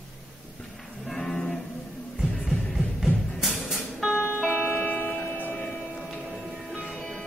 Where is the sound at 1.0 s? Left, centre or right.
Centre.